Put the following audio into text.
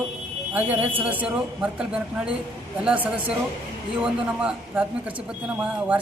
ಹಾಗೆ ರೈತ ಸದಸ್ಯರು, ಮರ್ಕಲ್ ಬೆನಕನಹಳ್ಳಿ ಎಲ್ಲ ಸದಸ್ಯರು ಈ ಒಂದು ನಮ್ಮ ಪ್ರಾಥಮಿಕ ಕೃಷಿ ಪತ್ತಿನ.